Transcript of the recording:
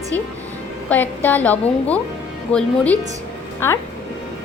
কয়েকটা লবঙ্গ, গোলমরিচ আর।